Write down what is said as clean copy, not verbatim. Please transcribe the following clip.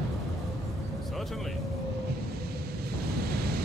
Certainly.